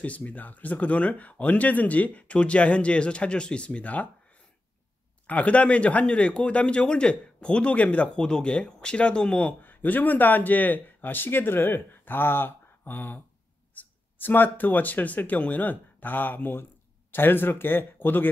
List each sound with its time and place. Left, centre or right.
0.0 s speech: left
5.2 s speech: centre